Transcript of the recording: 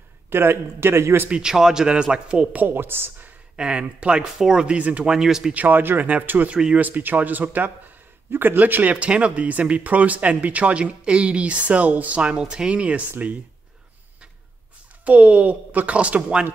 Get a USB charger that has like 4 ports and plug 4 of these into one USB charger and have 2 or 3 USB chargers hooked up. You could literally have 10 of these and be charging 80 cells simultaneously for the cost of one